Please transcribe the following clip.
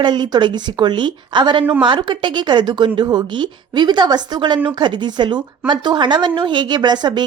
ತೊಡಗಿಸಿಕೊಳ್ಳಿ. ಅವರನ್ನು ಮಾರುಕಟ್ಟೆಗೆ ಕರೆದುಕೊಂಡು ಹೋಗಿ ವಿವಿಧ ವಸ್ತುಗಳನ್ನು ಖರೀದಿಸಲು ಮತ್ತು ಹಣವನ್ನು ಹೇಗೆ ಬಳಸಬೇಕು.